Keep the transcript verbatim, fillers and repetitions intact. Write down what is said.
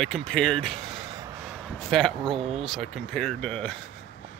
I compared fat rolls. I compared uh,